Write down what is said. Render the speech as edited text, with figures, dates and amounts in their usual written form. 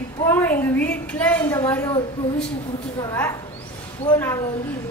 இப்போ எங்கள் வீட்டில் இந்த மாதிரி ஒரு ப்ரொவிஷன் கொடுத்துருக்காங்க. இப்போது நாங்கள் வந்து.